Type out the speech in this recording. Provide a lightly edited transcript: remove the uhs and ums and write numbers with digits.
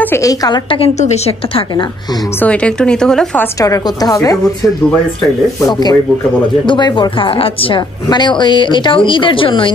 আছে, এই কালারটা কিন্তু বেশি একটা থাকে না, সো এটা একটু নিতে হলে ফার্স্ট অর্ডার করতে হবে। এটা হচ্ছে দুবাই স্টাইলে, দুবাই বোরকা বলা যায়। দুবাই বোরখা, আচ্ছা, মানে ওই এটাও ঈদের জন্যই।